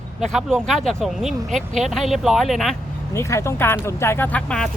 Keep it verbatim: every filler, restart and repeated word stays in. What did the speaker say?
นะครับรวมค่าจัดส่งนิ่มเอ็กเพรสให้เรียบร้อยเลยนะ นี่ใครต้องการสนใจก็ทักมา